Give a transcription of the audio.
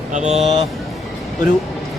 അപ്പോൾ ഒരു